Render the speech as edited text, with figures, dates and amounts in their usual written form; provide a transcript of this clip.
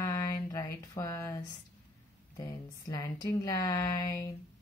Line right first, then slanting line.